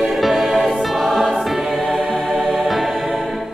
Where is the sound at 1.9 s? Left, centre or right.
Centre.